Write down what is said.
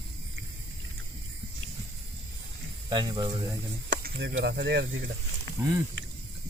काही नाही, बरोबर आहे. रसा तिकडं.